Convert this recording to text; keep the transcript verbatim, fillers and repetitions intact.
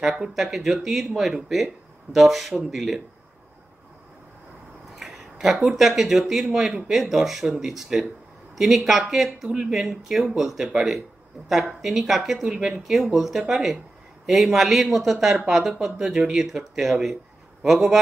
ঠাকুর তাকে জ্যোতির্ময় রূপে দর্শন দিলেন। ঠাকুর তাকে জ্যোতির্ময় রূপে দর্শন দিচ্ছিলেন। তিনি কাকে তুলবেন কেউ বলতে পারে? তা তিনি কাকে তুলবেন কেউ বলতে পারে? এই মালির মতো তার পাদপদ্ম জড়িয়ে ধরতে হবে। ভগবান।